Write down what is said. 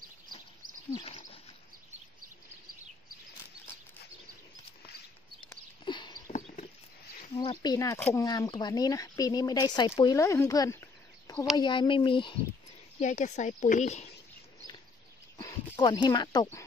ว่าปีหน้าคงงามกว่านี้นะ ปีนี้ไม่ได้ใส่ปุ๋ยเลยเพื่อนๆ เพราะว่ายายไม่มี ยายจะใส่ปุ๋ย ก่อนหิมะตก